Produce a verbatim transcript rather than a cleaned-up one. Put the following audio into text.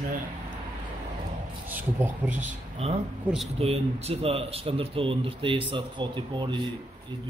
S'ku pa kurrë. A? Kur s'ku Këto janë gjitha shka ndërtohen ndërtesat, kati i parë, i.